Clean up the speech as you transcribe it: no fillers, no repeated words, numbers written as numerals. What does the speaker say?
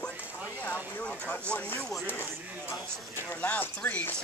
Oh yeah, we only put one new one in. We're allowed three.